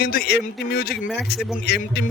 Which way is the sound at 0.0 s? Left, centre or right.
Left.